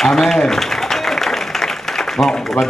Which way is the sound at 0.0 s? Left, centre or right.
Centre.